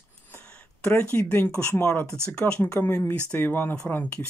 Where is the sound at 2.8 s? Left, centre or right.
Left.